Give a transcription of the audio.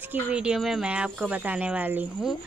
की वीडियो में मैं आपको बताने वाली हूँ।